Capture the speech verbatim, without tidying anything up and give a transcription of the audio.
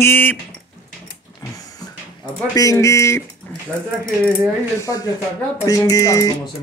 Aparte, Pingui. La traje desde ahí del patio hasta acá para Pingui. Como se